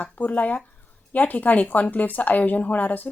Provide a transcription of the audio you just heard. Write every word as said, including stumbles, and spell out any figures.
नागपूरला या या ठिकाणी कॉन्क्लेव्हचं आयोजन होणार असून.